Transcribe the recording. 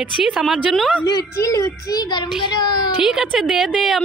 এনেছিস আমার জন্য? লুচি লুচি গরম গরম। ঠিক আছে, দে দে।